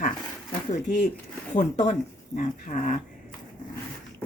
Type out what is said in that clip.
ค่ะ ก็คือที่โคนต้นนะคะ